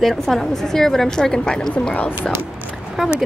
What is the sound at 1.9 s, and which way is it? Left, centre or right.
Speech, left.